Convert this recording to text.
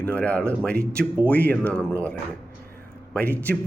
ഒരാൾ മരിച്ചു പോയി എന്നാണ് നമ്മൾ പറയുന്നത്. മരിച്ചു.